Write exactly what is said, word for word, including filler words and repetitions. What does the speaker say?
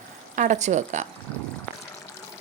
അടച്ചു വെക്കാം.